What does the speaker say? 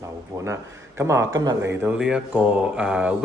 樓盤啦。咁啊，今日嚟到呢一個。